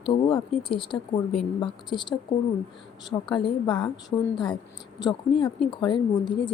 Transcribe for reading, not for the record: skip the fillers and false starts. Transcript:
তবুও আপনি চেষ্টা করবেন বা চেষ্টা করুন সকালে বা সন্ধ্যায় যখনই আপনি ঘরের মন্দিরে।